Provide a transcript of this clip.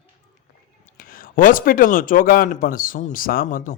હોસ્પિટલનું ચોગાન પણ સુમસામ હતું.